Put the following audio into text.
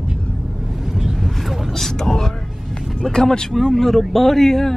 Go in the store. Look how much room little buddy has.